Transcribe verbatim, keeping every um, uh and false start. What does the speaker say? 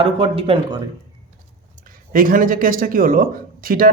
উপর ডিপেন্ড করে। এইখানে যে কেসটা কি হলো, থিটা।